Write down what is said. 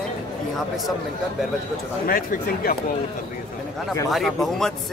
कि यहाँ पे सब मिलकर बैरवा जी को चुना। मैच फिक्सिंग की अफवाह चल रही है। मैंने कहा ना, भारी बहुमत से।